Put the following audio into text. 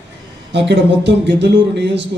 అక్కడ మొత్తం గిద్దలూరు.